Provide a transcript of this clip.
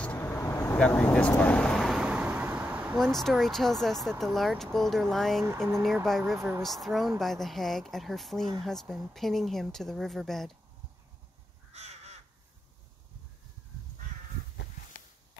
We got to read this part. One story tells us that the large boulder lying in the nearby river was thrown by the hag at her fleeing husband, pinning him to the riverbed.